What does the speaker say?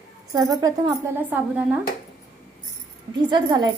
सर्वप्रथम आपल्याला साबुदाणा भिजत घालायचा.